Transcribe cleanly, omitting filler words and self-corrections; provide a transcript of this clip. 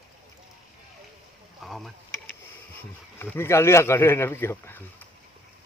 เอามา มีการเลือกก่อนด้วยนะพี่เกียว